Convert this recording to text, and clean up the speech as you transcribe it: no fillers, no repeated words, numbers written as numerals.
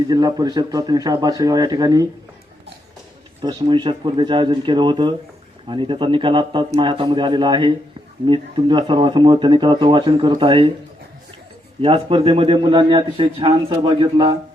जिल्हा परिषद प्राथमिक शाळा बाचेगाव या ठिकाणी प्रश्नमंजुषा स्पर्धेचे आयोजन केलं होतं आणि त्याचा निकाल आत्ताच माझ्या हातामध्ये आलेला आहे. मी तुमच्या सर्वांसमोर त्या निकालाचं वाचन करत आहे. या स्पर्धेमध्ये मुलांनी अतिशय छान सहभाग घेतला.